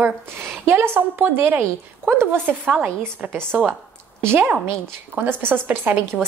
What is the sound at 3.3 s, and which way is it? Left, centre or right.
A woman's voice, right.